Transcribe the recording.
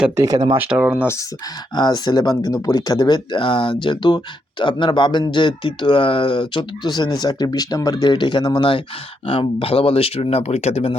শিক্ষার্থী এখানে master honours ছেলেপান কিন্তু পরীক্ষা দেবে। যেহেতু আপনারা ভাবেন যে চতুর্থ শ্রেণীর চাকরি 20 নম্বর গ্রেড, এখানে মনে হয় ভালো ভালো স্টুডেন্টরা পরীক্ষা দেবেন।